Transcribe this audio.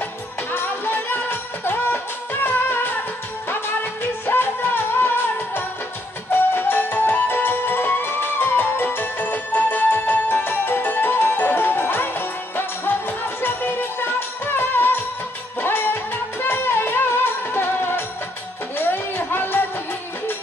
আলো আর অন্ধকার, আমার কিসের দরকার? ভাই কখন আসে মীর জাফর, ভয়ে কাঁপে এই অন্তর। এই হালে।